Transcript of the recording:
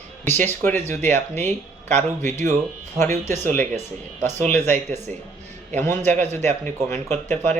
বিশেষ করে যদি আপনি কারো ভিডিও ফর ইউতে চলে গেছে বা চলে যাইতেছে, এমন জায়গায় যদি আপনি কমেন্ট করতে পারেন।